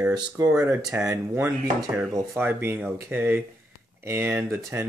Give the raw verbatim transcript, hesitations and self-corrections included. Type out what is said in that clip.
Score out of ten, one being terrible, five being okay, and the ten.